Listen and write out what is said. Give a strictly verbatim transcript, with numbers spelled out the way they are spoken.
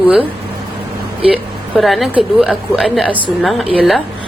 Ya, peranan kedua Al-Quran dan As-Sunnah ialah